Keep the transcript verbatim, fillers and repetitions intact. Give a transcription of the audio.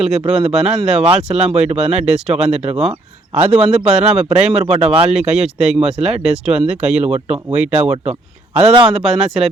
பிறகு வந்து பார்த்தீங்கன்னா இந்த வால்ஸ் எல்லாம் போயிட்டு பார்த்தீங்கன்னா டஸ்ட் உட்காந்துட்டு இருக்கும். அது வந்து பார்த்தீங்கன்னா நம்ம ப்ரைமர் போட்ட வால்லையும் கையை வச்சு தேய்க்கும் போதில் டஸ்ட் வந்து கையில் ஒட்டும், ஒயிட்டாக ஒட்டும். அதை தான் வந்து பார்த்தீங்கன்னா சில.